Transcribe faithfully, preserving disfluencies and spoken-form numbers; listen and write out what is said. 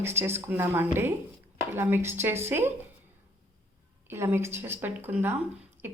Mix చేసుకుందామండి. ఇలా mix చేసి ఇలా మిక్స్ చేసి పెట్టుకుందాం.